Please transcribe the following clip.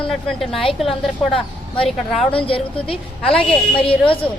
ఉన్నటువంటి నాయకులందరూ కూడా మరి ఇక్కడ రావడం జరుగుతుంది. అలాగే మరి ఈరోజు